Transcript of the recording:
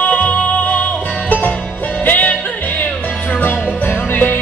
In the hills of Roane County.